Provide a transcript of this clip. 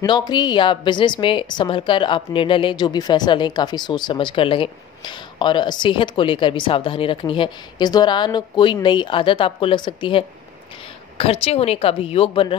नौकरी या बिजनेस में संभल कर आप निर्णय लें, जो भी फैसला लें काफ़ी सोच समझ कर लें और सेहत को लेकर भी सावधानी रखनी है। इस दौरान कोई नई आदत आपको लग सकती है। खर्चे होने का भी योग बन रहा।